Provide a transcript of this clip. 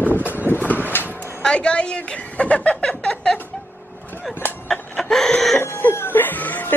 I got you.